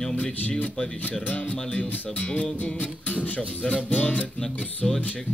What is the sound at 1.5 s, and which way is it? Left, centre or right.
Speech, left.